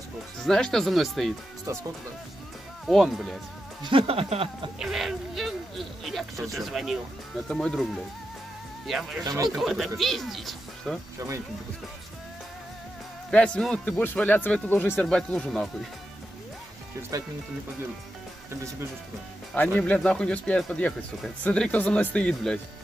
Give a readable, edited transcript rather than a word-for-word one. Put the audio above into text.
Ты знаешь, кто за мной стоит? Стас, сколько там? Он, блядь. Я кто-то звонил. Это мой друг, блядь. Я пришел кого-то пиздить. Что? Сейчас мы кенту скажешь. 5 минут ты будешь валяться в этой луже и сербать лужу, нахуй. Через 5 минут они подъедут. Я забежу туда. Они, блядь, нахуй не успеют подъехать, сука. Смотри, кто за мной стоит, блядь.